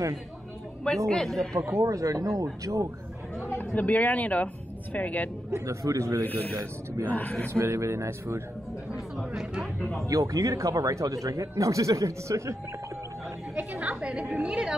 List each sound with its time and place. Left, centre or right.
0.8 s speech: centre
1.7 s speech: right
3.6 s speech: left
5.5 s speech: right
7.1 s speech: left
7.5 s speech: right
8.9 s speech: centre
10.0 s speech: right
13.7 s a woman's voice: centre